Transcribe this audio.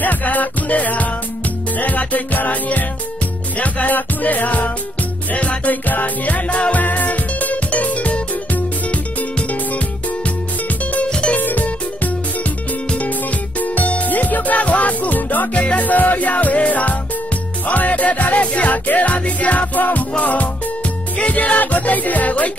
Mĩaka yaku nĩya rega tũikaranie, mĩaka yaku nĩya rega tũikaranie nawe. Ningĩũka gwaku ndokĩte kũria wĩra, o hĩndĩ ndarĩkia kĩrathi kĩa form 4, kĩnjĩra ngũteithie.